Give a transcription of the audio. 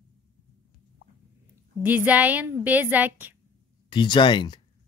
Dizayn, bezak. Design.